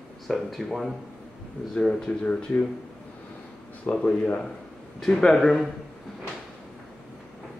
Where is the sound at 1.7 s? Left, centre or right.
Centre.